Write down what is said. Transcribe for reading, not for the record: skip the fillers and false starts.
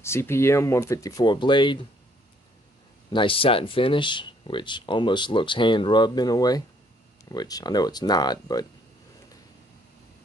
CPM 154 blade. Nice satin finish, which almost looks hand rubbed in a way, which I know it's not, but.